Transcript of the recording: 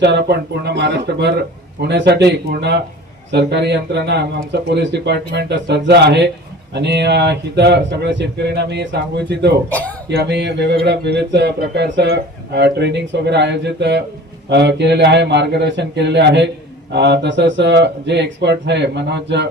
वृक्षारोपण पूर्ण महाराष्ट्रभर होण्यासाठी पूर्ण सरकारी यंत्रणा, आमचं पोलीस डिपार्टमेंट सज्ज आहे. आणि इथं सगळ्या शेतकऱ्यांना मी सांगू इच्छितो की आम्ही वेगवेगळ्या विविध प्रकारचं ट्रेनिंग वगैरे आयोजित केलेले आहे, मार्गदर्शन केलेले आहे. तसंच जे एक्सपर्ट आहे मनोज.